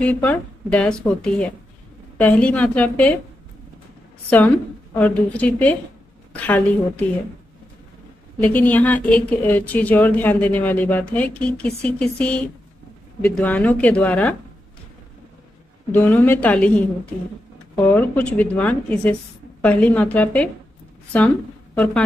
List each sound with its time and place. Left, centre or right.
0.0 s a woman's voice: centre
4.9 s a woman's voice: centre
8.4 s a woman's voice: centre
15.9 s a woman's voice: centre